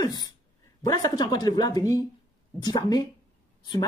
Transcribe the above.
Voilà ça que tu es en train de vouloir venir diffamer sur ma.